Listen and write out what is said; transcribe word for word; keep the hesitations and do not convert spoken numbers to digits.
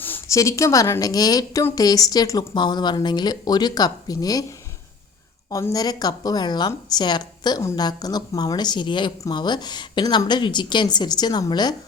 ശരിക്കും പറഞ്ഞിട്ടുണ്ടെങ്കിൽ ഏറ്റവും ടേസ്റ്റി ആയിട്ടുള്ള ഉപ്പുമാവ് എന്ന് പറഞ്ഞിട്ടുണ്ടെങ്കിൽ ഒരു കപ്പിന് ഒന്നര കപ്പ് വെള്ളം ചേർത്ത് ഉണ്ടാക്കുന്ന ഉപ്പുമാവാണ് ശരിയായ ഉപ്പുമാവ്. പിന്നെ നമ്മുടെ രുചിക്കനുസരിച്ച് നമ്മൾ.